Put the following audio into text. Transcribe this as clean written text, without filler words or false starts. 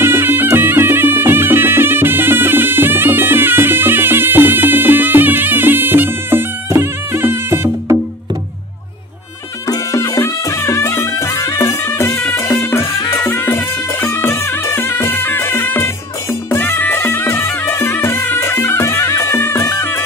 (no speech)